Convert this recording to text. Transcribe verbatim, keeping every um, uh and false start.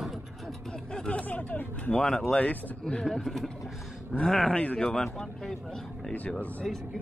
There's one at least. Yeah. He's a good one. One keeper. He's yours. He's a good.